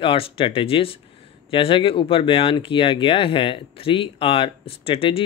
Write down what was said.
Are strategies. जैसा कि ऊपर बयान किया गया है, 3R strategy.